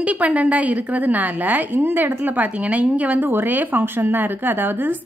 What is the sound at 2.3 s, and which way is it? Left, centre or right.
Speech, right.